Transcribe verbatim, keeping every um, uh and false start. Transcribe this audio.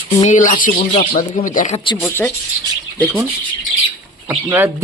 Mail আছে বন্ধুরা, আপনাদেরকে আমি দেখাচ্ছি বসে, দেখুন আপনারা।